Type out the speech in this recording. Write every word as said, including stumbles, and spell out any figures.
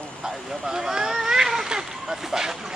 ขายเยอะมามา ห้าสิบบาท